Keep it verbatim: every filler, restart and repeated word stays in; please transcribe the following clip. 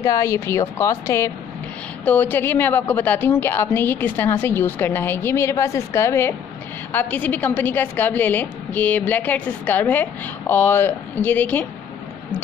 ये free of cost है। तो चलिए मैं अब आपको बताती हूँ कि आपने ये किस तरह से यूज़ करना है। ये मेरे पास स्क्रब है, आप किसी भी कंपनी का स्क्रब ले लें। ये black heads scrub है और ये देखें।